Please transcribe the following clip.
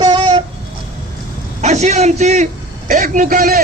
अशी आमची एकमुखाने.